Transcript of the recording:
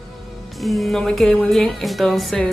No me quedé muy bien, entonces.